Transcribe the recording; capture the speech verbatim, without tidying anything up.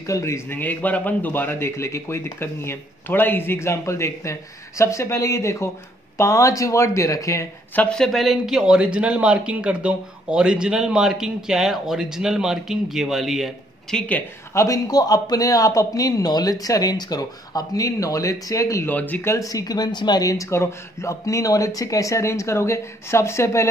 Reasoning है। एक बार अपन दोबारा देख ले के कोई दिक्कत नहीं है, थोड़ा इजी एग्जांपल देखते हैं। सबसे पहले ये देखो, पांच वर्ड दे रखे हैं। सबसे पहले इनकी ओरिजिनल मार्किंग कर दो। ओरिजिनल मार्किंग क्या है? ओरिजिनल मार्किंग ये वाली है, ठीक है। अब इनको अपने आप अपनी नॉलेज से अरेंज करो, अपनी नॉलेज से एक लॉजिकल सीक्वेंस में अरेंज करो। अपनी नॉलेज से कैसे अरेंज करोगे? सबसे पहले।